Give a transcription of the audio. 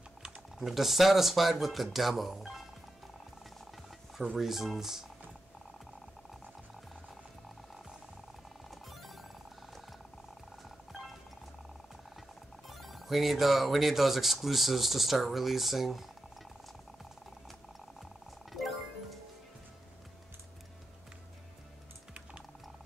I'm dissatisfied with the demo for reasons. We need those exclusives to start releasing.